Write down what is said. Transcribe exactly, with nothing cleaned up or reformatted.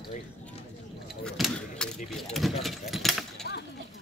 Great. Oh, they be a.